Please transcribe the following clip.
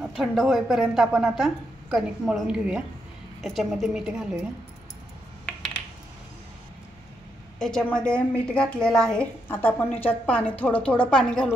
थंड होईपर्यंत आपण आता कणिक मळून घेऊया. याच्यामध्ये मीठ घालूया. याच्यामध्ये मीठ घातलेलं आहे. आता आपण याच्यात पाणी थोडं थोडं पाणी घालून.